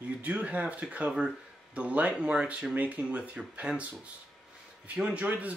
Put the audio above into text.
You do have to cover the light marks you're making with your pencils. If you enjoyed this